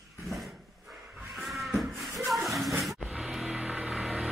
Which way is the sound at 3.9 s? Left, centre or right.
Centre.